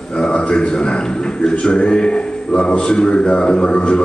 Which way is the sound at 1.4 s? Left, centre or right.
Left.